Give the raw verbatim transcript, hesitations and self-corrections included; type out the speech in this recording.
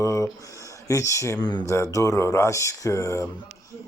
İçimde durur aşkım.